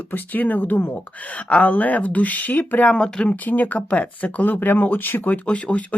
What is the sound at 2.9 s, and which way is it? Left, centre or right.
Speech, left.